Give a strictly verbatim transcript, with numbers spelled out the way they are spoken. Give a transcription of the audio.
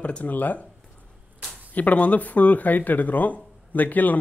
பிரச்சனை இல்லை. இப்போ நம்ம வந்து ஃபுல் ஹைட் எடுக்கிறோம். இந்த கீழே நம்ம.